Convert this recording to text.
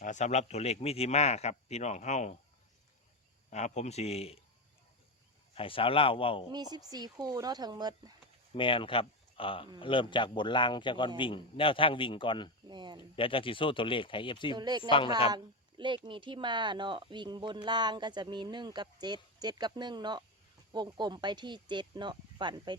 สำหรับตัวเลขมีที่มาครับ พี่น้องเฮาผมสิให้สาวเล่าวเว้า มี14คู่เนาะทั้งหมด แมนครับเริ่มจากบนล่างจากก่อน แม่น วิ่ง แนวทางวิ่งก่อน แม่น เดี๋ยวจังสิโซ่ตัวเลขให้ FC ตัวเลขฟังนะครับ แนวทางเลขมีที่มาเนาะวิ่งบนล่างก็จะมี1กับ7 7กับ1เนาะวงกลมไปที่7เนาะฝันไป